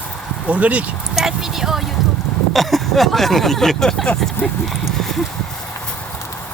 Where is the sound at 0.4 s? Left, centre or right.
Right.